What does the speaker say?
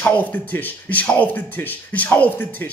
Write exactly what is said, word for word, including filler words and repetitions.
Hau auf den Tisch, ich hau auf den Tisch, ich hau auf den Tisch.